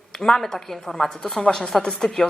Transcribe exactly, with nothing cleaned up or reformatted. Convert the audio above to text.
Mamy takie informacje, to są właśnie statystyki o